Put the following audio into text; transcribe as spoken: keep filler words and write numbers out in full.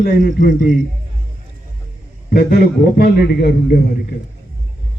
అయినటువంటి పెద్దలు గోపాల్ రెడ్డి గారు ఉండేవారు ఇక్కడ.